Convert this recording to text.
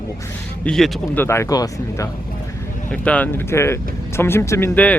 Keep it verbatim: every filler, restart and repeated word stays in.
이게 조금 더 나을 것 같습니다. 일단 이렇게 점심쯤인데.